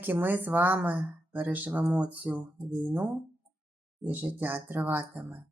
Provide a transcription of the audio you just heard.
І ми з вами переживемо цю війну, і життя триватиме.